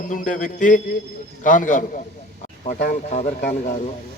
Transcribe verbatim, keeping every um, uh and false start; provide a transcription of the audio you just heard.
ముందుండే వ్యక్తి ఖాన్ గారు. పఠాన్ ఖాదర్ ఖాన్ గారు.